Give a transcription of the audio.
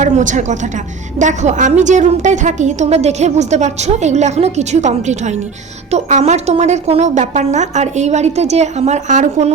মোছার কথাটা। দেখো, আমি যে রুমটায় থাকি তোমরা দেখে বুঝতে পারছো এগুলো এখনও কিছুই কমপ্লিট হয়নি। তো আমার তোমাদের কোনো ব্যাপার না। আর এই বাড়িতে যে আমার আর কোনো